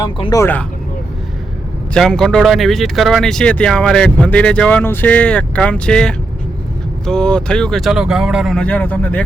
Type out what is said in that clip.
Jamkandorna. જામકંડોરણાની visit કરવાની છે. ત્યાં અમારે એક મંદિરે જવાનું છે, એક કામ છે. તો થયું કે ચલો ગામડાનો નજારો તમને.